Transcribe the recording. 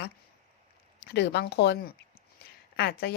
หรือบางคน อาจจะ